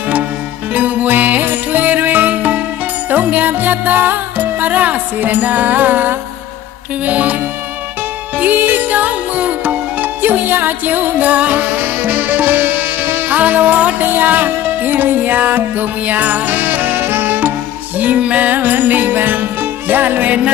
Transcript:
လူပွဲအထွေတွေသုံးကံပြတ်သားပရစေရနာတွေဤကောင်းမှုပြုရကျိုးငါအာလောတရားကင်းရာကုန်ရာဤမန်နိဗ္ဗာန်ရလွယ်။